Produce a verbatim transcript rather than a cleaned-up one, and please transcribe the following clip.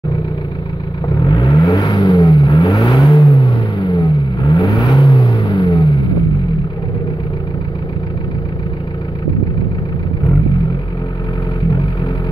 (no speech)